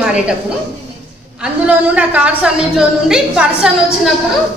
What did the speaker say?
ఆడేటప్పుడు అందులో నుండి ఆ కార్డ్స్ అన్నింటిలో నుండి పర్సన్ వచ్చినప్పుడు.